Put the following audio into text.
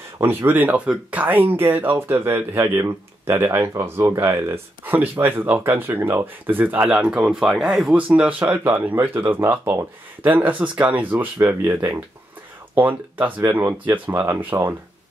Und ich würde ihn auch für kein Geld auf der Welt hergeben, da der einfach so geil ist. Und ich weiß jetzt auch ganz schön genau, dass jetzt alle ankommen und fragen, hey, wo ist denn der Schaltplan? Ich möchte das nachbauen. Denn es ist gar nicht so schwer, wie ihr denkt. Und das werden wir uns jetzt mal anschauen.